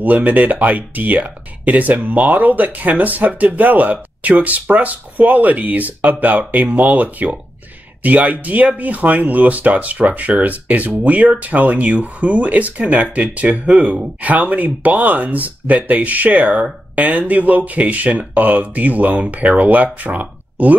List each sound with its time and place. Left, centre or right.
0.0 s speech: right